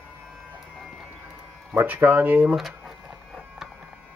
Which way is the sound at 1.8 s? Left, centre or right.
Right.